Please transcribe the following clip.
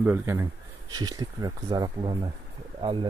Bölgenin şişlik ve kızarıklığını.